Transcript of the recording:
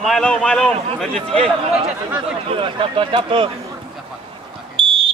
Mai la om, mai la om. Merge, Țighe. Așteaptă, așteaptă.